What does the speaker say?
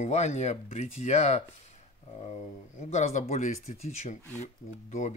Умывания, бритья, ну, гораздо более эстетичен и удобен.